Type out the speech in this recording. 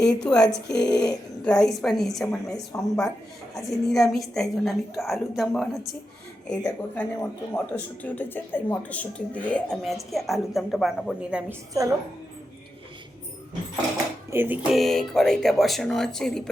যেহেতু আজকে রাইস বানিয়েছে আমার মেয়ে, সোমবার আজকে নিরামিষ, তাই জন্য আমি একটু আলুর দম বানাচ্ছি। এই দেখো এখানে একটু মটরশুঁটি উঠেছে, তাই মটরশুঁটি দিয়ে আমি আজকে আলুর দমটা বানাবো নিরামিষ। চলো এদিকে কড়াইটা বসানো আছে।